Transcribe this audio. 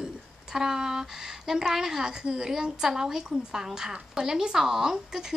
ทาราเล่มแรกนะคะคือเรื่องจะเล่าให้คุณฟังค่ะส่วนเล่มที่ 2 ก็คือ